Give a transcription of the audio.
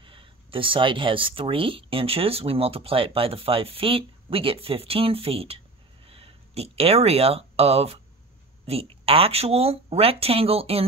This side has 3 inches. We multiply it by the 5 feet, we get 15 feet. The area of the actual rectangle in